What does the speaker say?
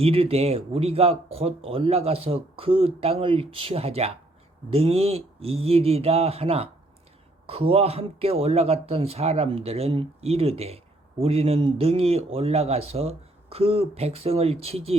이르되 우리가 곧 올라가서 그 땅을 취하자. 능히 이기리라 하나 그와 함께 올라갔던 사람들은 이르되 우리는 능히 올라가서 그 백성을 치지.